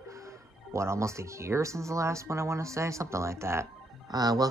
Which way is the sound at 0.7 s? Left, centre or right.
Right.